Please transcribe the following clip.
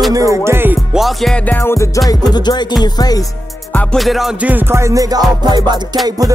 Nigga gay. Walk your ass down with the Drake, put the Drake in your face. I put it on Jesus Christ, nigga, I don't play about the cake. Put